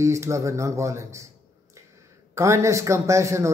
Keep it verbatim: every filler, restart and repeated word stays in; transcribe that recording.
Peace, love and non-violence. Kindness, compassion.